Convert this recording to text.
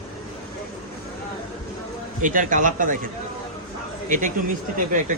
এটার কালারটা দেখেন, এটা একটু মিষ্টি টাইপের একটা।